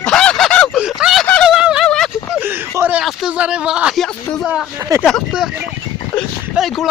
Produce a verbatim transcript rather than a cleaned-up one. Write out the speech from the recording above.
ওরে আস্তে যা রে ভাই, আস্তে যা, আস্তে। এই।